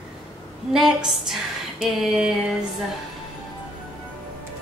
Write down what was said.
Next is